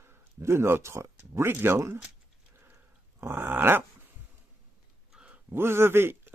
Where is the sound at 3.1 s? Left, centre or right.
Right.